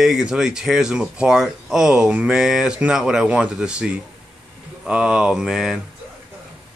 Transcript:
And somebody tears them apart. Oh man, it's not what I wanted to see. Oh man.